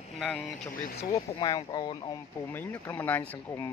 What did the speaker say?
និងជម្រាបសួរពុកម៉ែបងប្អូនអ៊ំពូមីងនៅក្នុងបណ្ដាញសង្គម។